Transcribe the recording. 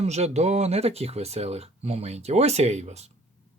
Вже до не таких веселих моментів. Ось Ейвас.